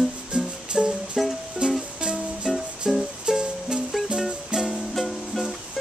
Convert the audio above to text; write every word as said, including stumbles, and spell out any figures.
(no speech)